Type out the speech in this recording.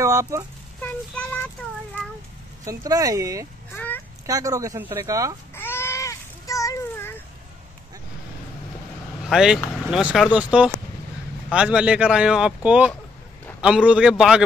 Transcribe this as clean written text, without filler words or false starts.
हो आप? संतरा तोड़ रहा हूँ। संतरा है ये? हाँ। क्या करोगे संतरे का? तोड़ूंगा। हाय नमस्कार दोस्तों, आज मैं लेकर आया हूँ आपको अमरूद के बाग।